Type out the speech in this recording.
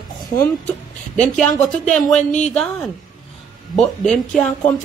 Come to dem, can't go to dem when mi gone. But dem can't come to.